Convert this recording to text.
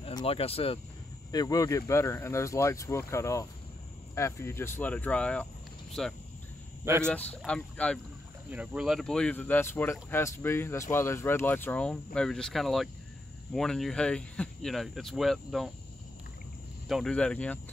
And like I said, it will get better and those lights will cut off after you just let it dry out. So maybe that's, you know, we're led to believe that that's what it has to be. That's why those red lights are on. Maybe just kind of like warning you, hey, you know, it's wet, don't do that again.